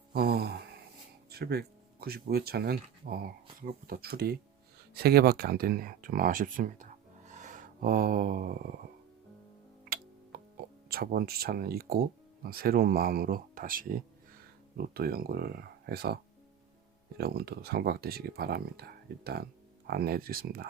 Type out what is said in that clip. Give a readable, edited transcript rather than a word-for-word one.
795회차는 생각보다 출이 3개밖에 안 됐네요. 좀 아쉽습니다. 저번 주차는 잊고 새로운 마음으로 다시 로또 연구를 해서 여러분도 상박되시기 바랍니다. 일단 안내해드리겠습니다.